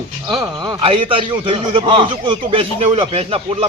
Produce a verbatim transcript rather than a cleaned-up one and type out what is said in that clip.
હા હા. આ એ તારી એવું થઈ ગયું છે, પણ હું શું કહું, તું બેસીને ઓલા ભેંસના પોટલા.